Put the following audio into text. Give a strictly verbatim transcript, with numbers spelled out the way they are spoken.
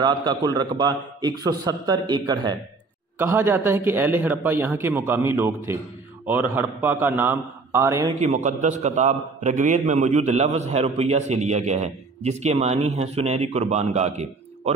का कुल रकबा एक सौ सत्तर एकड़ है। कहा जाता है कि अहले हड़प्पा यहाँ के मुकामी लोग थे और हड़प्पा का नाम आर्यों की मुक़द्दस किताब ऋग्वेद में मौजूद लफ्ज़ हैरोपिया से लिया गया है, जिसके मानी हैं सुनहरी कुर्बान गाह के। और।